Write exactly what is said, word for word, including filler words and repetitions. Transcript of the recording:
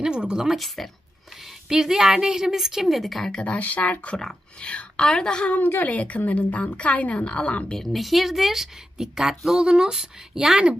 Vurgulamak isterim. Bir diğer nehrimiz kim dedik arkadaşlar? Kuran. Ardahan Göle yakınlarından kaynağını alan bir nehirdir. Dikkatli olunuz. Yani